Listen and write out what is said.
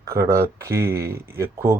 ఇక్కడికి ఎక్కువ.